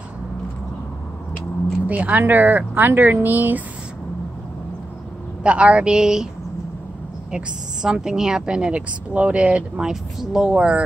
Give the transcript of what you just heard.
The underneath the RV, something happened, it exploded. My floor.